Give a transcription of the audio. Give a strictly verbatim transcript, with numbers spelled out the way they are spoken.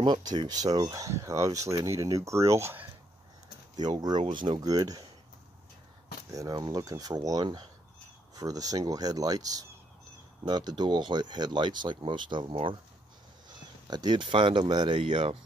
I'm up to. So obviously I need a new grill. The old grill was no good, and I'm looking for one for the single headlights, not the dual headlights like most of them are. I did find them at a uh,